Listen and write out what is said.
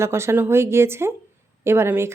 কষানো হয়ে গিয়েছে। এবার আমি